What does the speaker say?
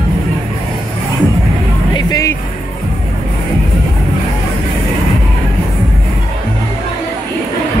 Hey, Faith.